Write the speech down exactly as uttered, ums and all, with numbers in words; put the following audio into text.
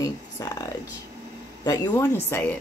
Sag, that you want to say it.